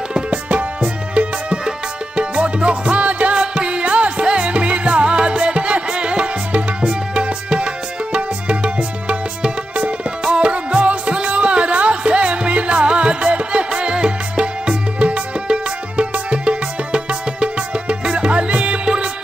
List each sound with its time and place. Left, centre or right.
0.3 s music: right